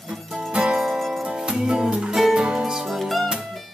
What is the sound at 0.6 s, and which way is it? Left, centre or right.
Music, centre.